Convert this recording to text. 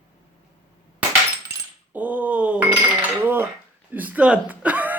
Oo, Üstad.